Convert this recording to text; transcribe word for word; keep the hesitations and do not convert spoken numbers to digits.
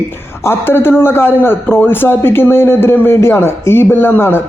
അത്തരത്തിലുള്ള കാര്യങ്ങൾ പ്രോത്സാഹിപ്പിക്കുന്നതിനെതിരെ വേണ്ടിയാണ് ഈ ബില്ലെന്നാണ്.